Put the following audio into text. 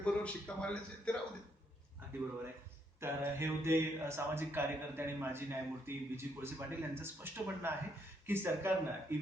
पेपरवर शिक्का मारल्याचे ते राहू दे. अगदी बरोबर आहे. तर हे होते सामाजिक कार्यकर्ते आणि माजी न्यायमूर्ती BG Kolse Patil यांचं स्पष्ट म्हणणं आहे की सरकारनं.